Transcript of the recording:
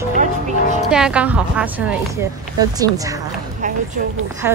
现在刚好发生了一些有警察，还有救护，还有。